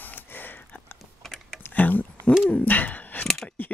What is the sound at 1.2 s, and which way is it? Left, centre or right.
Typing, centre.